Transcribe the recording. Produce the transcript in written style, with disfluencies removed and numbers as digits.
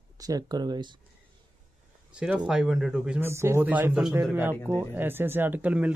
Check करो guys, तो सिर्फ 500 रुपीज़ में बहुत ही सुंदर सुंदर में आपको ऐसे ऐसे आर्टिकल मिल।